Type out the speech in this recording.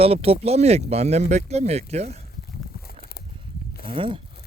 Alıp toplamayek mi? Annem beklemeyek ya. Hı?